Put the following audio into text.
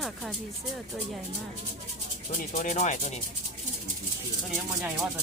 ค่ะผีเสื้อตัวใหญ่มาก ตัวนี้ตัวน้อยๆตัวนี้ ตัวนี้ยังบ่ใหญ่ว่าตัว